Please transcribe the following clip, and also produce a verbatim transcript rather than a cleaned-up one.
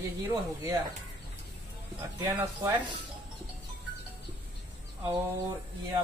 ये जीरो हो गया टेन स्क्वायर और ये।